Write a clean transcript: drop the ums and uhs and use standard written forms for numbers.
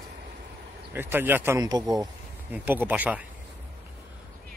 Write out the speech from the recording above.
Estas ya están un poco pasadas.